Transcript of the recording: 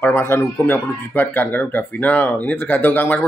Permasalahan hukum yang perlu dilibatkan karena udah final. Ini tergantung Kang Mas.